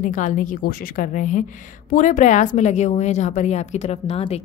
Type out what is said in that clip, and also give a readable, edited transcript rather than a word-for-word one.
निकालने की कोशिश कर रहे हैं, पूरे प्रयास में लगे हुए हैं जहाँ पर ये आपकी तरफ ना देख।